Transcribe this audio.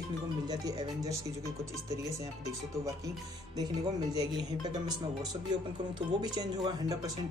देखने को मिल जाती है एवेंजर्स की, जो कि कुछ इस तरीके से यहाँ पे देख सकते हो वर्किंग देखने को मिल जाएगी। यहीं पे अगर मैं इसमें व्हाट्सअप भी ओपन करूँ तो वो भी चेंज होगा 100%।